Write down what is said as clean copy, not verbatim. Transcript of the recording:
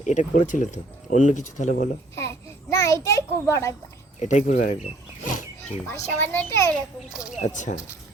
এটা করেছিল তো, অন্য কিছু তাহলে বলো। হ্যাঁ, না, এটাই করবো আরেকবার। এটাই করবে আরেকবার। বাসা বানাটা এরকম করবো। আচ্ছা।